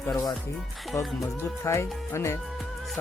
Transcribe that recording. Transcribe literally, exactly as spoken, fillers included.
કરવાથી પગ મજબૂત થાય અને.